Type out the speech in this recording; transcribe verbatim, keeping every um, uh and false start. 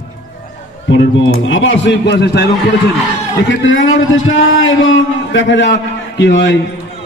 পরের বল আবার সুইপ করার চেষ্টা এবং করেছেন, এক্ষেত্রে রান আউটের চেষ্টা এবং দেখা যাক কি হয়।